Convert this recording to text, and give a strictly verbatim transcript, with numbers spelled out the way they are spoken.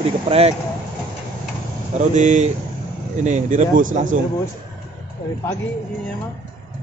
Digeprek. Baru di ini direbus Ya, langsung. Direbus. Dari pagi ini emang.